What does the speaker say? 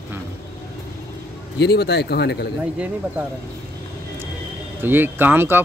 ये नहीं बताया कहाँ निकल गए? नहीं, ये नहीं बता रहे हैं। तो ये काम का।